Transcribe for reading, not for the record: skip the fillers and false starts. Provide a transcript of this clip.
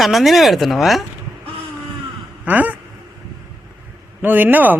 అన్నం తినే పెడుతున్నావా? ఆ? నువ్వు తిన్నావా?